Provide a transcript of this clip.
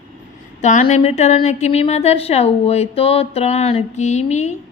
તો આને મીટર અને કિમીમાં દર્શાવવું હોય તો 3 કિમી.